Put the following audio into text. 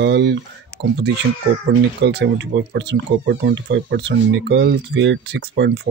Composition copper nickel 75% copper 25% nickel, weight 6.4.